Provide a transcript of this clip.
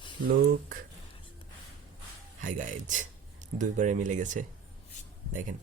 Look, hi guys, দুইবারে মিলে গেছে, দেখেন।